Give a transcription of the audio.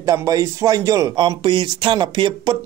ដើម្បីស្វែងយល់អំពីស្ថានភាពពិត។